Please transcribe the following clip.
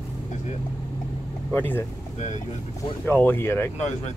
Is it? What is it? The USB port? Over here, right? No, it's right.